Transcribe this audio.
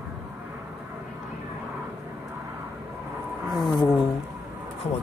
Come on.